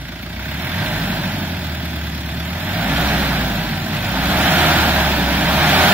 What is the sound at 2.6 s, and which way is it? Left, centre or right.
Vehicle, right.